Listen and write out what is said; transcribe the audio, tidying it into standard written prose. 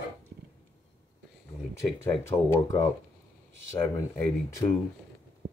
Doing the tic-tac-toe workout, 782.